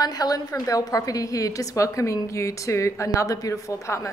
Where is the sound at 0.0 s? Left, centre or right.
Left.